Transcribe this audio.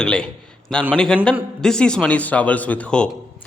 நான் Manikandan. This is Mani's travels with hope.